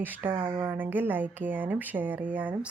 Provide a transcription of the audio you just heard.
ഇഷ്ടമാകുവാണെങ്കിൽ like ചെയ്യാനും share ചെയ്യാനും.